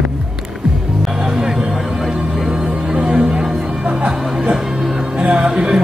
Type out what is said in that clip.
And if